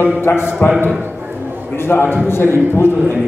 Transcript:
Transplanted. It is not artificially imposed on.